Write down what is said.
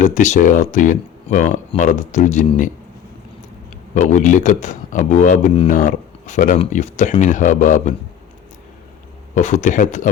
ഷയാത്തീൻ വ മറദത്തുൽ ജിന്നി വഗുല്ലിഖത്ത് അബ്വാബുന്നാർ ഫലം യുഫ്തഹ് മിൻഹാ ബാബുൻ വഫുതിഹത്.